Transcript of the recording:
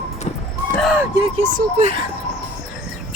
Jakie super!